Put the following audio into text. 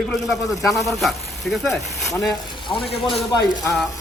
এগুলো কিন্তু আপনাদের জানা দরকার, ঠিক আছে? মানে অনেকে বলে যে ভাই